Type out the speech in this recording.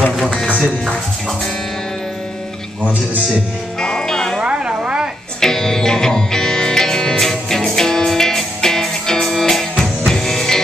I'm going to the city. Going to the city. All right, all right. We're going home.